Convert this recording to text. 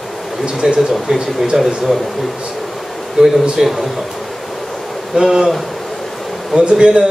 尤其在这种天气回家的时候呢，各位都会睡得很好。那我们这边呢。